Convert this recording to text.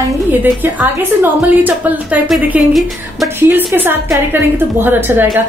ये देखिए आगे से नॉर्मल ये चप्पल टाइप पे दिखेंगी, बट हील्स के साथ कैरी करेंगे तो बहुत अच्छा जाएगा।